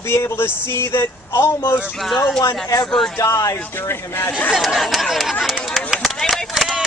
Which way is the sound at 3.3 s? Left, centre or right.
Left.